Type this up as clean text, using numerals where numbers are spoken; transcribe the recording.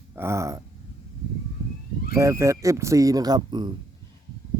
แฟนแฟน FC นะครับ